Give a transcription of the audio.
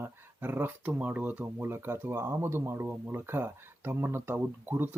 ರಫ್ತು ಮಾಡುವ ಮೂಲಕ ಅಥವಾ ಆಮದು ಮಾಡುವ ಮೂಲಕ ತಮ್ಮನ್ನು ತಾವು ಗುರುತು.